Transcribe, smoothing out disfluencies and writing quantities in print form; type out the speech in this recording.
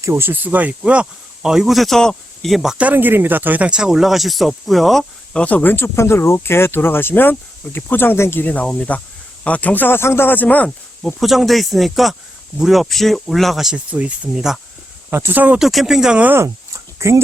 이렇게 오실 수가 있고요. 이곳에서 이게 막다른 길입니다. 더 이상 차가 올라가실 수 없고요. 여기서 왼쪽 편으로 이렇게 돌아가시면 이렇게 포장된 길이 나옵니다. 경사가 상당하지만 뭐 포장되어 있으니까 무리 없이 올라가실 수 있습니다. 두산 오토 캠핑장은 굉장히